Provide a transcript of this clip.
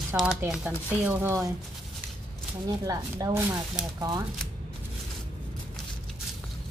Cho tiền toàn tiêu thôi, có nhét lợn đâu mà để có.